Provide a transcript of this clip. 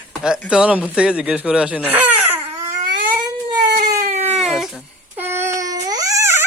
হ্যাঁ, তোমার আম্মুর থেকে জিজ্ঞেস করে আসি না। আচ্ছা।